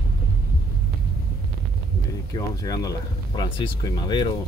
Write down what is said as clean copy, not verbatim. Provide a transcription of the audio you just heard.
Aquí vamos llegando a la Francisco I. Madero.